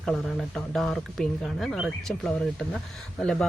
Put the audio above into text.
കളറാണ് കേട്ടോ. Dark pink ആണ്. നിറച്ചും ഫ്ലവർ കിട്ടുന്ന നല്ല.